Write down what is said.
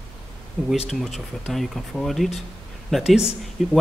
waste too much of your time, you can forward it. That is,